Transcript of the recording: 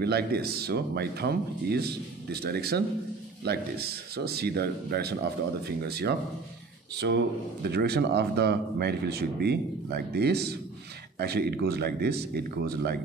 Like this. So my thumb is this direction, like this. So see the direction of the other fingers here. So the direction of the magnetic field should be like this. Actually it goes like this, it goes like